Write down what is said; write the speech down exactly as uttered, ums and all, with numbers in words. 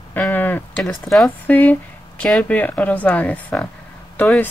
Иллюстрации Керби Розалеса. То есть